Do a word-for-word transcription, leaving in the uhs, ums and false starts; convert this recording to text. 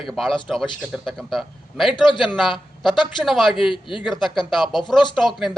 ಬಹಳಷ್ಟು ಅವಶ್ಯಕತೆ ಇರ್ತಕ್ಕಂಥ ನೈಟ್ರೋಜನ್ನ ತತ್ಕ್ಷಣವಾಗಿ ಈಗಿರ್ತಕ್ಕಂಥ ಬಫ್ರೋ ಸ್ಟಾಕ್ನಿಂದ.